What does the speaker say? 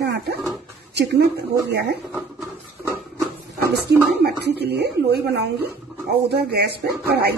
आटा चिकना हो गया है। अब इसकी मैं मट्ठी के लिए लोई बनाऊंगी और उधर गैस पे कढ़ाई।